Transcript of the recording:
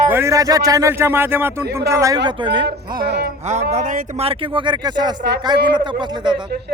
बळीराजा चॅनलच्या माध्यमातून तुमचा लाईव्ह घेतोय मी. हा दादा, इथे मार्किंग वगैरे कसं असते, काय गुण तपासले जातात?